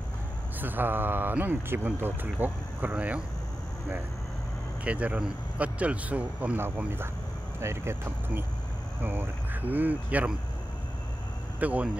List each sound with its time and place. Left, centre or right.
0.6 s speech: right
4.8 s speech: centre
11.6 s speech: centre